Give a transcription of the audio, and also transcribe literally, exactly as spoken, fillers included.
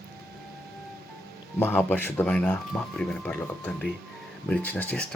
మహాపరిశుద్ధమైన మా ప్రియమైన పరలోకపు తండ్రి, మీరు ఇచ్చిన శ్రేష్ఠ.